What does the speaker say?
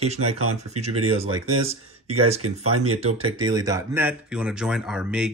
Icon for future videos like this. You guys can find me at dopetechdaily.net if you want to join our May